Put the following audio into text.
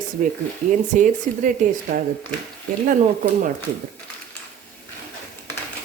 ಸೇರಿಸ್ಬೇಕು, ಏನು ಸೇರಿಸಿದ್ರೆ ಟೇಸ್ಟ್ ಆಗುತ್ತೆ ಎಲ್ಲ ನೋಡ್ಕೊಂಡು ಮಾಡ್ತಿದ್ರು.